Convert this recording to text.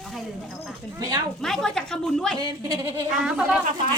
เอาให้เลยไม่เอาค่ะ ไม่เอา ไม่ก็จะทำบุญด้วย อ้าวก็บอก